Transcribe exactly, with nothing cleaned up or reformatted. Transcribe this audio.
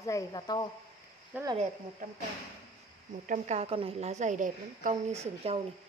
Dày và to, rất là đẹp, một trăm k. một trăm k con này lá dày đẹp lắm, cong như sừng trâu này.